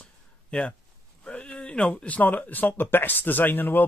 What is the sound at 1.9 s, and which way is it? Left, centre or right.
Speech, left.